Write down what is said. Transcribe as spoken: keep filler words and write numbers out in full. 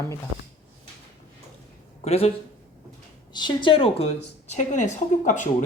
합니다. 그래서 실제로 그 최근에 석유값이 오른.